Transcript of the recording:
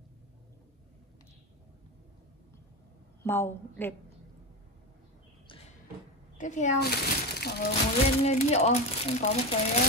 Màu đẹp. Tiếp theo, mọi người muốn lên hiệu không? Em có một cái.